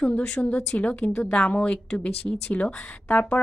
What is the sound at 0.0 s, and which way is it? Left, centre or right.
A woman's voice, left.